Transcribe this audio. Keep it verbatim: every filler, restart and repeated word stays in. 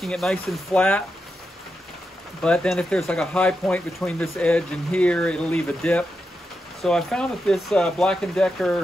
It nice and flat, but then if there's like a high point between this edge and here, it'll leave a dip. So I found that this uh, Black and Decker